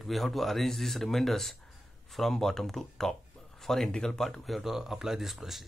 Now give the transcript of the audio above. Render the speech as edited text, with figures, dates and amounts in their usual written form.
We have to arrange these remainders from bottom to top. For integral part, we have to apply this procedure.